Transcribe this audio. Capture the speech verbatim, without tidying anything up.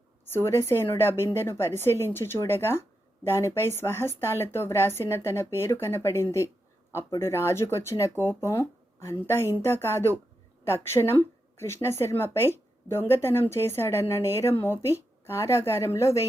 సూరసేనుడా బిందెను పరిశీలించి చూడగా దానిపై స్వహస్తాలతో వ్రాసిన తన పేరు కనపడింది. అప్పుడు రాజుకొచ్చిన కోపం అంతా ఇంతా కాదు. తక్షణం కృష్ణశర్మపై దొంగతనం చేశాడన్న నేరం మోపి కారాగారంలో వేయించాడు.